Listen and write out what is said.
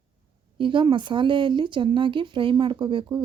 ಈಗ ಮಸಾಲೆಯಲ್ಲಿ ಚೆನ್ನಾಗಿ ಫ್ರೈ ಮಾಡ್ಕೋಬೇಕು.